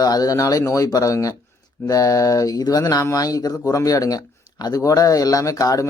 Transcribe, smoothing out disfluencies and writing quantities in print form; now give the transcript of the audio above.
அதனாலே நோய் பரவுங்க. இந்த இது வந்து நாம் வாங்கிக்கிறது குரம்பையாடுங்க. அது கூட எல்லாமே காடு.